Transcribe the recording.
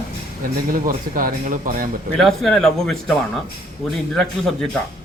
എന്തെങ്കിലും കുറച്ച് കാര്യങ്ങൾ പറയാൻ പറ്റുമോ? ഫിലോസഫിയാണ് ലവ് വിസ്ഡമാണ്, ഒരു ഇന്റലക്ച്വൽ സബ്ജക്റ്റാണ്.